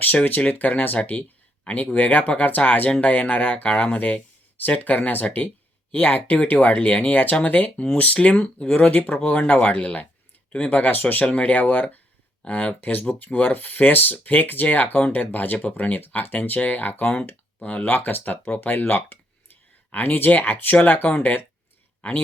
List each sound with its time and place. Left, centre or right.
0.3 s speech: left
0.9 s speech: left
3.7 s speech: centre
3.9 s a sound: left
4.8 s speech: left
8.7 s speech: left
17.8 s speech: left